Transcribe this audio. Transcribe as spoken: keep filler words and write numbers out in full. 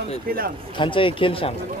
Kelamiz. Qanchaga kelishamiz?